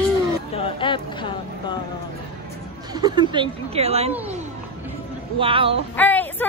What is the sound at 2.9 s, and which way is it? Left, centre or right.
Speech, centre.